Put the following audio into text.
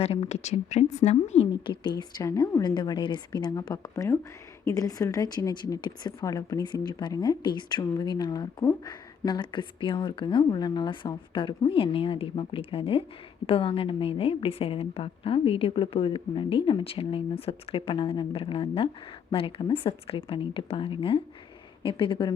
Kitchen friends, நம்ம இன்றைக்கி டேஸ்டான உளுந்து வடை ரெசிபி தாங்க பார்க்க போகிறோம். இதில் சொல்கிற சின்ன சின்ன டிப்ஸை ஃபாலோ பண்ணி செஞ்சு பாருங்கள். டேஸ்ட் ரொம்பவே நல்லாயிருக்கும், நல்லா கிறிஸ்பியாகவும் இருக்குங்க, உள்ளே நல்லா சாஃப்டாக இருக்கும், எண்ணெயும் அதிகமாக குடிக்காது. இப்போ வாங்க நம்ம இதை எப்படி செய்கிறதுன்னு பார்க்கலாம். வீடியோக்குள்ளே போகிறதுக்கு முன்னாடி நம்ம சேனலை இன்னும் சப்ஸ்கிரைப் பண்ணாத நண்பர்களாக இருந்தால் மறக்காமல் சப்ஸ்கிரைப் பண்ணிவிட்டு பாருங்கள். இப்போ இதுக்கு ஒரு